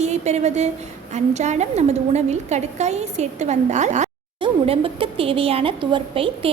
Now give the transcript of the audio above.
பெறுவது? அன்றாடம் நமது உணவில் கடுக்காயை சேர்த்து வந்தால் உடம்புக்கு தேவையான துவர்ப்பை.